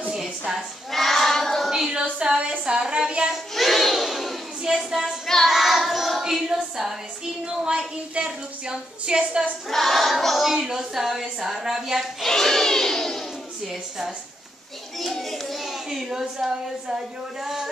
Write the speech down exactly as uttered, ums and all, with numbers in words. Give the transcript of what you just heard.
Si estás bravo y lo sabes a rabiar. Si estás bravo y lo sabes y no hay interrupción. Si estás bravo y lo sabes a rabiar. Si estás triste y lo sabes a llorar.